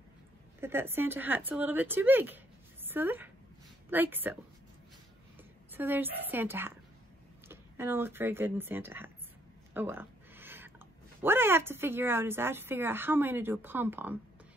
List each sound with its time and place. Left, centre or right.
0.6 s speech: centre
5.7 s speech: centre
9.8 s a sound: centre
11.1 s speech: centre